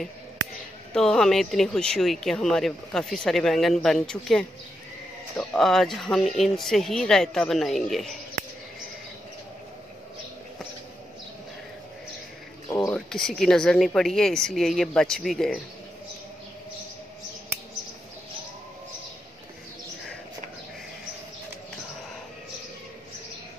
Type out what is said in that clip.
तो हमें इतनी खुशी हुई कि हमारे काफ़ी सारे बैंगन बन चुके हैं, तो आज हम इनसे ही रायता बनाएंगे। और किसी की नज़र नहीं पड़ी है इसलिए ये बच भी गए।